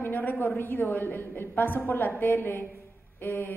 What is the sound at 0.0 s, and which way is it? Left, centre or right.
A woman's voice, left.